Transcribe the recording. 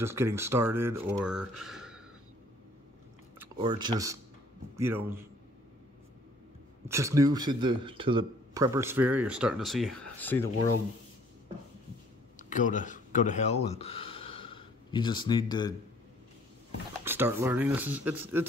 Just getting started, or just, you know, just new to the Preppersphere. You're starting to see the world go to hell, and you just need to start learning. This is it's